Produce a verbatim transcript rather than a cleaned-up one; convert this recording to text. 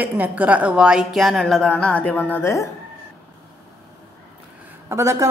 നക്റ വായിക്കാനുള്ളതാണ് ആദ്യം വന്നത്. അപ്പോൾ ഇതൊക്കെ.